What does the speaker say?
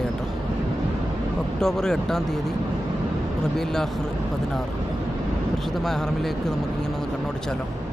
കേട്ടോ. ഒക്ടോബർ 8-ാം തീയതി റബീഉൽ ആഖിർ 16. പരിശുദ്ധമായ ഹറമിലേക്ക് നമുക്കിങ്ങനെ ഒന്ന് കണ്ണോടിച്ചാലോ.